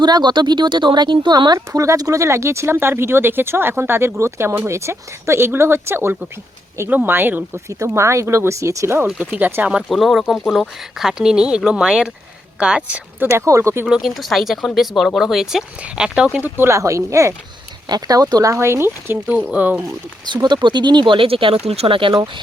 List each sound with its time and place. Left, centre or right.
0.0 s speech: right
1.5 s speech: right
7.7 s speech: right
9.2 s speech: right
9.6 s speech: centre
10.0 s a woman's voice: centre
13.1 s speech: right
13.8 s speech: centre
16.4 s speech: right
17.8 s speech: right
19.5 s speech: centre
20.2 s speech: right